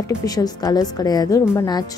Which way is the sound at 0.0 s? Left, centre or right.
Centre.